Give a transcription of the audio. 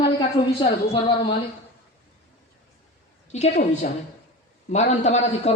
માલિક આટલું વિચારે તો ઉપરવાળો માલિક એ કેટલું વિચારે? મારા ને તમારાથી.